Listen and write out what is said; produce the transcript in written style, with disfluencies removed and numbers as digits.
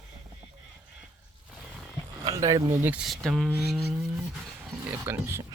Android music system. ఒక్క నిమిషం.